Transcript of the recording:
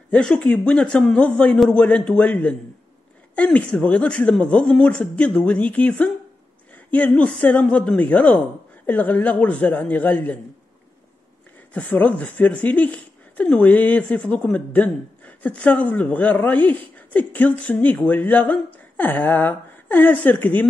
D acu k-yewwin ad tamneḍ ayen ur walant wallen? Amek tebɣiḍ ad tlemdeḍ ma ur teddiḍ d wid i k-yifen? Yernu tessarameḍ ad d-tmegreḍ lɣella ur zerɛen iɣallen. Teffreḍ deffir tili-k, tenwiḍ tifeḍ akk medden, tettaɣeḍ lebɣi ṛṛay-ik, tekkiḍ-d sennig wallaɣen. Aha, aha, serked iman.